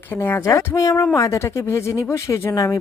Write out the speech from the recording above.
নেওয়া যায়। প্রথমেই আমরা ময়দাটাকে ভেজে নিব, সেজন্য আমি